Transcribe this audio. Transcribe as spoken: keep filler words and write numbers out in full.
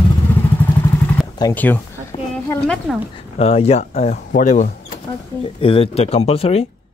Thank you. Okay, helmet no? Uh, yeah, uh, whatever. Okay. Is it uh, compulsory?